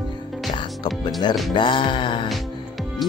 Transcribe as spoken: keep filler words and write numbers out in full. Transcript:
Cakep bener dah.